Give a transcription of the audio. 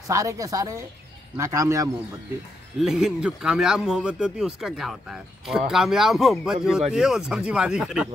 सारे के सारे नाकामयाब मोहब्बत थी, लेकिन जो कामयाब मोहब्बत होती है उसका क्या होता है? तो कामयाब मोहब्बत जो होती है वो सब्जी बाजी करी।